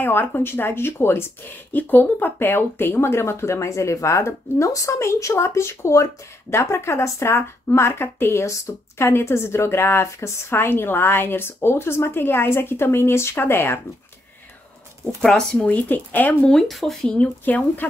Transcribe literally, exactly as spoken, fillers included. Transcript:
Maior quantidade de cores. E como o papel tem uma gramatura mais elevada, não somente lápis de cor, dá para cadastrar marca-texto, canetas hidrográficas, fine liners, outros materiais aqui também neste caderno. O próximo item é muito fofinho, que é um caderno.